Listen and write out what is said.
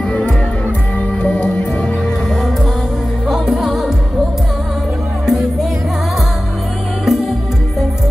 บอกความฝันของคำทุกงานไม่เสียทางนี้